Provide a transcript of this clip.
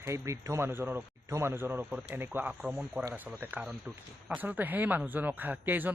সেই বৃদ্ধ মানুহজনৰ ওপৰত এনেকুৱা আক্ৰমণ কৰাৰ আচলতে কাৰণটো কি? আচলতে সেই মানুহজনক কেইজন